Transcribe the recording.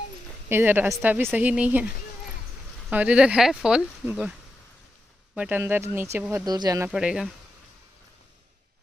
इधर रास्ता भी सही नहीं है और इधर है फॉल, बट अंदर नीचे बहुत दूर जाना पड़ेगा।